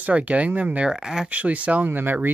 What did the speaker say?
Start getting them, they're actually selling them at